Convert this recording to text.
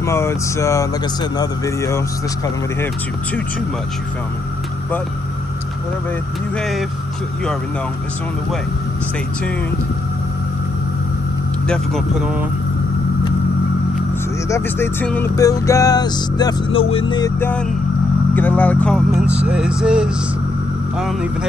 Mods, like I said in the other videos, this car don't really have too much, you feel me? But whatever you have, you already know, it's on the way. Stay tuned. Definitely gonna put on. So yeah, definitely stay tuned on the build, guys. Definitely nowhere near done. Get a lot of compliments as is. I don't even have.